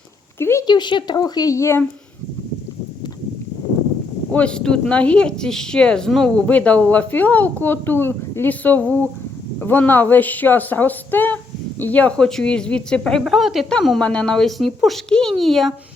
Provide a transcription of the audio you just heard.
Квітів ще трохи є. Ось тут на гірці ще знову видалила фіалку оту лісову. Вона весь час росте. Я хочу її звідси прибрати. Там у мене навесні пушкінія.